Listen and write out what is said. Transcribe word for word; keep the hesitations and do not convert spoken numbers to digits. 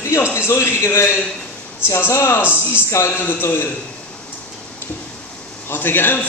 ווי האסטו זוכה געווען צו אזא זיסקייט אין די תורה? האט ער געענטפערט.